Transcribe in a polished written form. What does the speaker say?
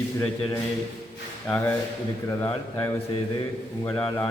பிரச்சனையாக இருக்கிறதால் தயவு செய்து உங்களால்.